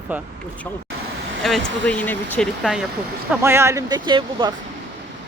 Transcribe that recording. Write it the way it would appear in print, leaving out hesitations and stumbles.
O çalı. Evet, bu da yine bir çelikten yapılmış. Tam hayalimdeki ev bu bak.